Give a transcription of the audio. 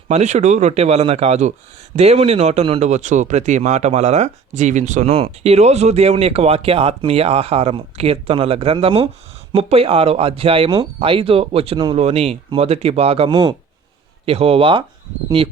మనుషుడు రొట్టె వలన కాదు, దేవుని నోట నుండి వచ్చు ప్రతి మాట వలన జీవించును. ఈరోజు దేవుని యొక్క వాక్య ఆత్మీయ ఆహారము కీర్తనల గ్రంథము 36వ అధ్యాయము 5వ వచనంలోని మొదటి భాగము. యెహోవా, నీ